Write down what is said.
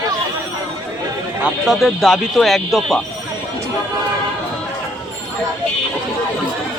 আপনাদের দাবি তো এক দফা।